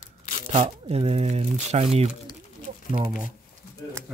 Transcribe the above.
Top, and then shiny normal.